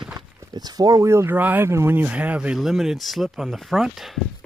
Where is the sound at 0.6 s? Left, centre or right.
Right.